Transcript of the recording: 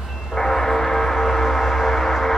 (no speech)